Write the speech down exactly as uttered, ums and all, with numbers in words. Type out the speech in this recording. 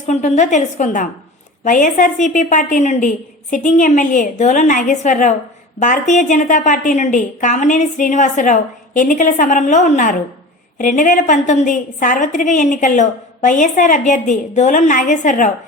చేసుకుంటుందో తెలుసుకుందాం. వైఎస్ఆర్సీపీ పార్టీ నుండి sitting MLA Dulam Nageswararao, Bharatiya Janata party నుండి కామినేని శ్రీనివాసరావు ఎన్నికల సమరంలో ఉన్నారు. రెండు వేల పంతొమ్మిది సార్వత్రిక ఎన్నికల్లో వైఎస్ఆర్ అభ్యర్థి దూలం నాగేశ్వరరావు.